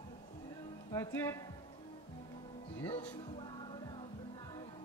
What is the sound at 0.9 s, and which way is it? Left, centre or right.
Speech, centre.